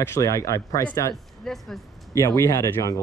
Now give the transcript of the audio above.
Actually, I priced out. This was. Yeah, we had a jungle.